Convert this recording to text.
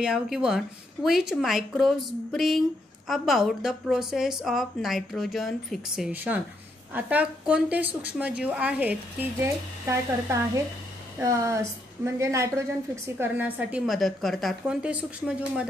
We have given which microbes bring about the process of nitrogen fixation. आता कोणते सूक्ष्मजीव आहेत की जे काय करता आहेत, म्हणजे नायट्रोजन फिक्सीकरणासाठी मदत करतात? कोणते सूक्ष्मजीव मदत?